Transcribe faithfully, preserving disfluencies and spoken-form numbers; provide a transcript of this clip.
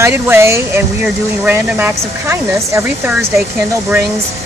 United Way, and we are doing random acts of kindness. Every Thursday, Kendall brings